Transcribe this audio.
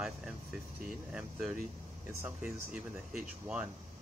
M15, M30, in some cases even the H1.